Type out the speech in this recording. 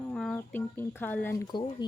Ang ating pingkalan going.